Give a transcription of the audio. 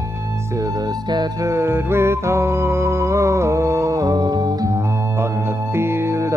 Silver scattered with all on the field.